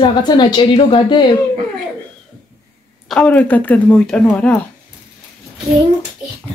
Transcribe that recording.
რაღაცა ნაჭერი რო გადე? ყავა რო ეგ გადგანდ მოვიტანო არა? კი.